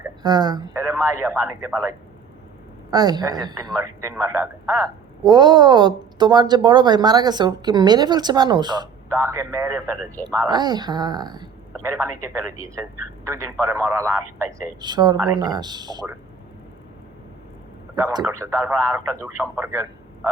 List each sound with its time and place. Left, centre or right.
0.2 s a woman's voice: centre
17.9 s a man's voice: centre